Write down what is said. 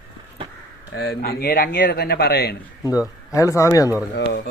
അങ്ങേരെ തന്നെ പറയാണ്. എന്തോ അയാൾ സ്വാമിയാന്ന് പറഞ്ഞു.